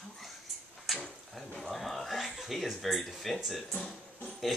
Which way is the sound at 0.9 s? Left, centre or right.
Centre.